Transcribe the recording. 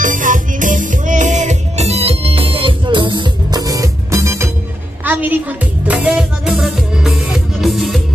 Nadie le puede, solo así. A mi difuntito le mandé un recuerdo.